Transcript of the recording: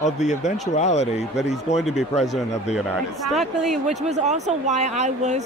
of the eventuality that he's going to be president of the United States. Exactly, which was also why I was